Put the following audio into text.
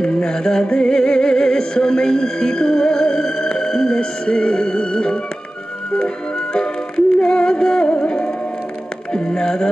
Nada de eso me incitó al deseo. Nada, nada.